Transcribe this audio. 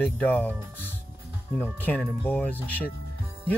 Big dogs, you know, Kenny and boys and shit. You